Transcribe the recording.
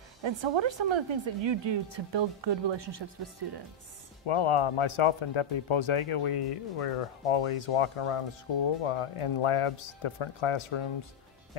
And so what are some of the things that you do to build good relationships with students? Well, myself and Deputy Posega, we're always walking around the school, in labs, different classrooms,